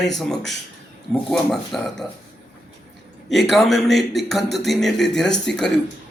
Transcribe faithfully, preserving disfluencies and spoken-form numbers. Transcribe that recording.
સમક્ષ મૂકવા માગતા હતા. એ કામ એમણે એટલી ખંતથી ને એટલી ધીરજથી કર્યું.